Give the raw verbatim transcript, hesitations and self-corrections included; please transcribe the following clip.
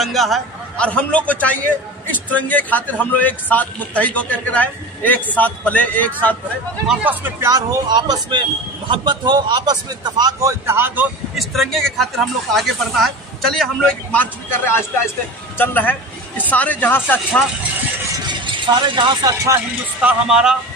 तिरंगा है और हम लोग को चाहिए इस तिरंगे खातिर हम लोग एक साथ मुत्तहिद होकर के रहे, एक साथ पले, एक साथ रहे, आपस में प्यार हो, आपस में मोहब्बत हो, आपस में इत्तेफाक हो, इत्तेहाद हो। इस तिरंगे के खातिर हम लोग को आगे बढ़ना है। चलिए हम लोग एक मार्च भी कर रहे हैं, आहिस्ते आहिस्ते चल रहे हैं। इस सारे जहाँ से अच्छा, सारे जहाँ से अच्छा हिंदुस्तान हमारा।